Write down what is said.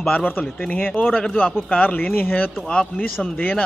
बार बार तो लेते नहीं है। और अगर जो आपको कार लेनी है तो आप निसंदेह ना।